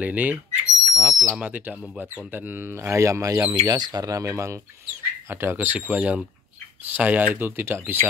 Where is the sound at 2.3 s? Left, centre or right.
Right.